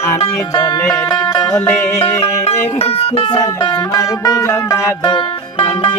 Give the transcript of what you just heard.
আমি জলের তলে কুসকুসা মারবো জটা গো, আমি।